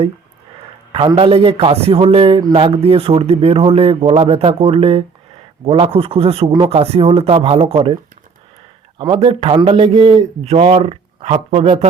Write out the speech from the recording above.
ঠান্ডা লেগে কাশি হলে, নাক দিয়ে সর্দি বের হলে, গলা ব্যথা করলে, গলা খুসখুসে শুকনো কাশি হলে তা ভালো করে। আমাদের ঠান্ডা লেগে জ্বর, হাত পা ব্যথা।